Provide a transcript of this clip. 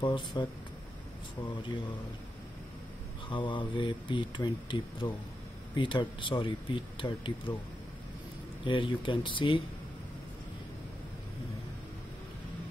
Perfect for your Huawei P20 Pro, P30, sorry, P30 Pro. Here you can see.